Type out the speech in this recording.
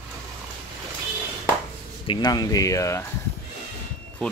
Tính năng thì phun.